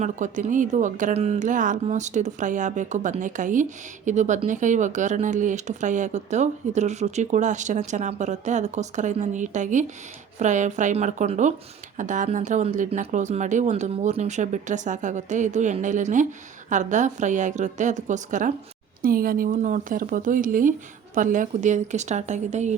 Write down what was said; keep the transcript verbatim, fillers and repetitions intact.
ಮಾಡ್ಕೋತೀನಿ. ಇದು ಒಗ್ಗರಣೆಯಲ್ಲೇ ಆಲ್ಮೋಸ್ಟ್ ಇದು ಫ್ರೈ ಆಗಬೇಕು ಬದನೆಕಾಯಿ. ಇದು ಬದನೆಕಾಯಿ ಒಗ್ಗರಣೆಯಲ್ಲಿ ಎಷ್ಟು ಫ್ರೈ ಆಗುತ್ತೋ ಇದ್ರ ರುಚಿ ಕೂಡ ಅಷ್ಟೇ ಚೆನ್ನಾಗಿ ಬರುತ್ತೆ. ಅದಕ್ಕೋಸ್ಕರ ಇದನ್ನ ನೀಟಾಗಿ ಫ್ರೈ ಫ್ರೈ ಮಾಡಿಕೊಂಡು ಅದಾದ ನಂತರ ಒಂದು ಲಿಡ್ನ ಕ್ಲೋಸ್ ಮಾಡಿ ಒಂದು ಮೂರು ನಿಮಿಷ ಬಿಟ್ಟರೆ ಸಾಕಾಗುತ್ತೆ. ಇದು ಎಣ್ಣೆಲೇ ಅರ್ಧ ಫ್ರೈ ಆಗಿರುತ್ತೆ. ಅದಕ್ಕೋಸ್ಕರ ಈಗ ನೀವು ನೋಡ್ತಾ ಇರ್ಬೋದು, ಇಲ್ಲಿ ಪಲ್ಯ ಕುದಿಯೋದಕ್ಕೆ ಸ್ಟಾರ್ಟ್ ಆಗಿದೆ. ಈ.